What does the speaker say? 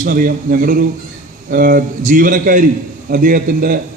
അറിയാം, ഞങ്ങളുടെ ഒരു ജീവനക്കാരി അദ്ദേഹത്തിന്റെ.